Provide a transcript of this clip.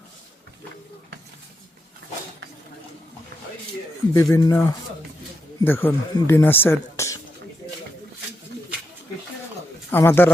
বিভিন্ন দেখুন dinner set. আমাদের।